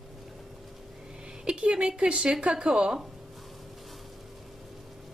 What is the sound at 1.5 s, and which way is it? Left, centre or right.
A woman's voice, right.